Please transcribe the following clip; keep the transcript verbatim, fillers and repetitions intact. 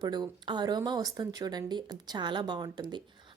ఇప్పుడు ఆ అరోమా వస్తుంది చూడండి, అది చాలా బాగుంటుంది.